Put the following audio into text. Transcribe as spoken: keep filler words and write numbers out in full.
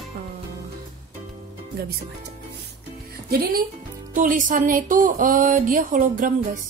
Nggak uh, bisa baca. Jadi ini tulisannya itu uh, dia hologram guys.